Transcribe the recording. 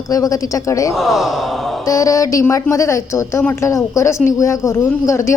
बघा तिच्याकडे. तर डीमार्टमध्ये जायचं होतं, म्हटलं लवकरच निघूया घरून, गर्दी.